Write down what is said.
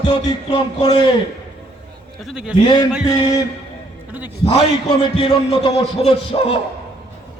অতিক্রম করে বিএনপির স্থায়ী কমিটির অন্যতম সদস্য।